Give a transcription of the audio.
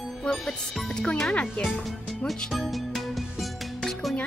What's going on out there? Moochie? What's going on?